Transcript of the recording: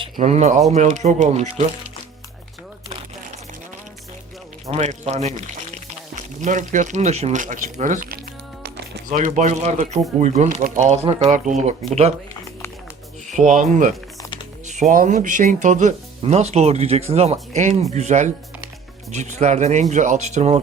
Bunu almayalı çok olmuştu. Ama efsaneymiş. Bunların fiyatını da şimdi açıklarız. Zayu bayular da çok uygun. Bak ağzına kadar dolu bakın. Bu da soğanlı. Soğanlı bir şeyin tadı nasıl olur diyeceksiniz ama en güzel cipslerden, en güzel atıştırmalık.